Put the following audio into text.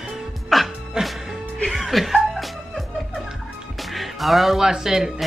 Ahora lo voy a hacer.